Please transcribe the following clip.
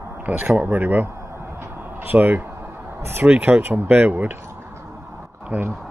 And it's come up really well. So 3 coats on barewood and